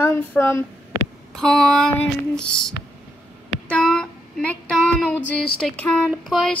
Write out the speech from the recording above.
Come from ponds. McDonald's is the kind of place.